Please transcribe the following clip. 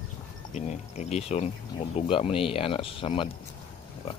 Kini kagison muduga man ni ana sa samad.